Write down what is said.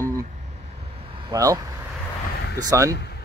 Well, the sun.